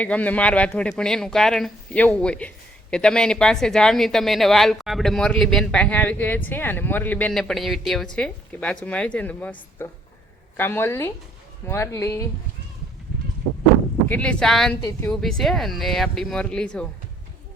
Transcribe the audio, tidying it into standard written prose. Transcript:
કે અમને મારવા થોડે, પણ એનું કારણ એવું હોય કે તમે એની પાસે જાવ નહીં, તમે એને વાલ. આપણે મોરલીબેન પાસે આવી ગયા છીએ અને મોરલીબેનને પણ એવી ટેવ છે કે બાજુમાં આવી જાય ને મસ્ત. કા મોરલી? મોરલી કેટલી શાંતિથી ઊભી છે અને આપણી મોરલી જો.